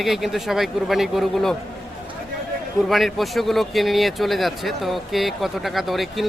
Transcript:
থেকেই কিন্তু সবাই কুরবানির গরুগুলো, কুরবানির পশুগুলো কিনে নিয়ে চলে যাচ্ছে। তো কে কত টাকা দরে কিনলো।